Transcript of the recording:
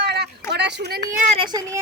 ওরা শুনে নিয়ে আর এসে নিয়ে।